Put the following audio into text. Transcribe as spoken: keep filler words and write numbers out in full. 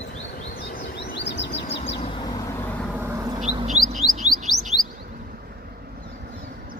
(no speech)